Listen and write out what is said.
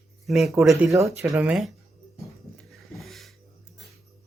মেয়ে করে দিল, ছোট মেয়ে।